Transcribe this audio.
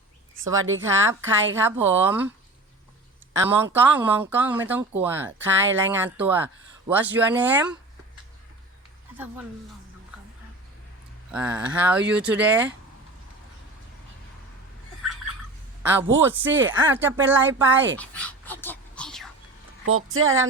สวัสดีครับ ใครครับผม อ่ะมองกล้องมองกล้องไม่ต้องกลัว ใครรายงานตัว What's your name? ณัฐพลหลอมทองคำครับ How are you today? อ้าวพูดสิอ้าวจะเป็นไรไป ปกเสื้อทำ